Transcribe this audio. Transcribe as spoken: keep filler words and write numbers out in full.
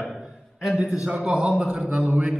En dit is ook wel handiger dan hoe ik